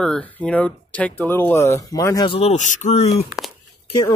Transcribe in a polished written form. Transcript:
Or, you know, take the little, mine has a little screw. Can't really.